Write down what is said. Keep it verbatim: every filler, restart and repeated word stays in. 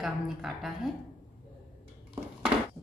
का हमने काटा है।